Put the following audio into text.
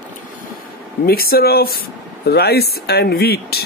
Mixture of rice and wheat.